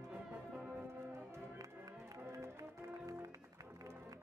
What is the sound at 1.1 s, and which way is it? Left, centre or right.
Music, right.